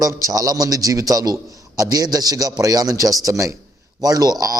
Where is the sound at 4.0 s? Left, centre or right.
Right.